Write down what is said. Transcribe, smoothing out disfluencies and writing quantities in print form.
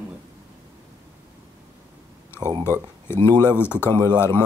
With? Oh, but new levels could come with a lot of money.